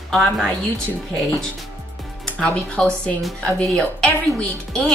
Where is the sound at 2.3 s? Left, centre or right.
Centre.